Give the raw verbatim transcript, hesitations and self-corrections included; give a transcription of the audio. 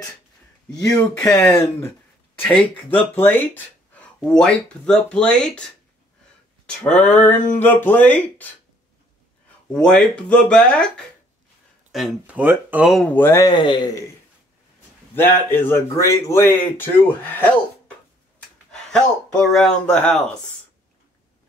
You can take the plate, wipe the plate, turn the plate, wipe the back, and put away. That is a great way to help, help around the house.